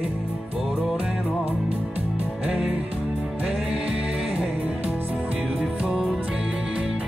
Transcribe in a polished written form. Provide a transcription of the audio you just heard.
For on and on. Hey, hey, hey, it's a beautiful day.